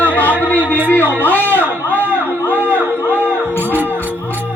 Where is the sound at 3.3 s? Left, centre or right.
Left.